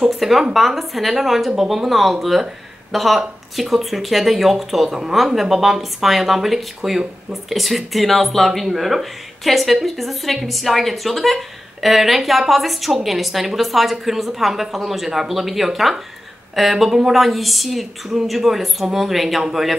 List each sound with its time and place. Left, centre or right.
0.1 s speech: centre